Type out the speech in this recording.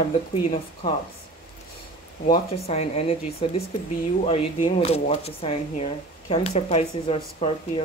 Have the Queen of Cups, water sign energy. So this could be you, or you're dealing with a water sign here. Cancer, Pisces, or Scorpio.